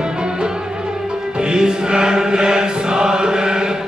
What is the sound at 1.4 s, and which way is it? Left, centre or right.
Music, right.